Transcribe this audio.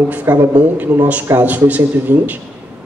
Que ficava bom, que no nosso caso foi 120.